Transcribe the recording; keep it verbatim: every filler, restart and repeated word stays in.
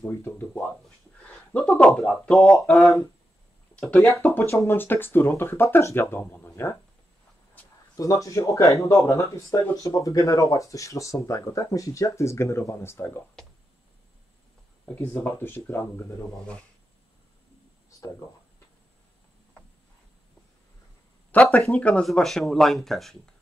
Przyzwoitą dokładność. No to dobra, to, to jak to pociągnąć teksturą, to chyba też wiadomo, no nie? To znaczy się, ok, no dobra, najpierw z tego trzeba wygenerować coś rozsądnego. Tak jak myślicie, jak to jest generowane z tego? Jak jest zawartość ekranu generowana z tego? Ta technika nazywa się line caching.